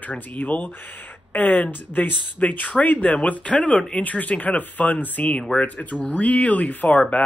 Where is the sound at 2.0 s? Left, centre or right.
Left.